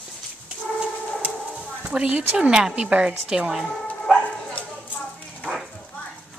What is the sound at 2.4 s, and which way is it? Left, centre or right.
A woman's voice, centre.